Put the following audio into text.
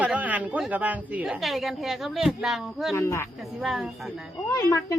ต้องหันคนกับบางสี่แหละ ไก่กันแท้กับเลขดังเพิ่น นั่นล่ะ ก็สิว่าสินะ โอ้ยมักจัง